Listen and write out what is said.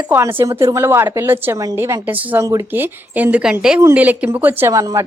కోనసీమ తిరుమల వాడపల్లి వచ్చామండి వెంకటేశ్వర స్వామి గుడికి. ఎందుకంటే హుండీ లెక్కింపుకి వచ్చామన్నమాట.